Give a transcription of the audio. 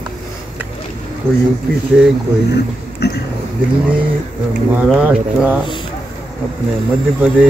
कोई यूपी से, कोई दिल्ली, महाराष्ट्र, अपने मध्य प्रदेश।